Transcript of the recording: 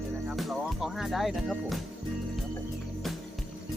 นะครับล้อคอ5ได้นะครับผม นะครับผม